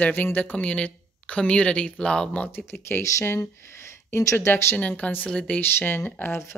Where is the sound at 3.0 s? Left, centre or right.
Left.